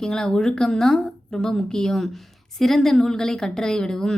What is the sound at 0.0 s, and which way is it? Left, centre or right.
A woman's voice, centre.